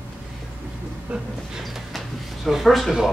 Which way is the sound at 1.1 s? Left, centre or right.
Right.